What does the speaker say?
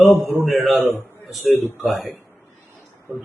न भरून येणारं असं हे दुःख आहे.